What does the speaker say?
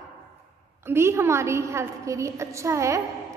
भी हमारी हेल्थ के लिए अच्छा है।